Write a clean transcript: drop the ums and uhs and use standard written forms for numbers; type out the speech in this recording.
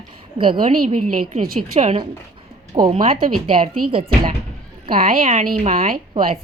गगनी भिडले शिक्षण, कोमात विद्यार्थी गचला. काय आणि माय.